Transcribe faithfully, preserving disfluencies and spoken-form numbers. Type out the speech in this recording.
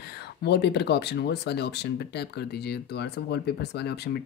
Wallpaper का option होगा, उस वाले ऑप्शन पर टैप कर दीजिए। दोबारा से वॉलपेपर्स वाले ऑप्शन में।